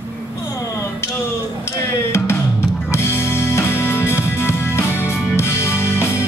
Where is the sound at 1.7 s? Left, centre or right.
Left.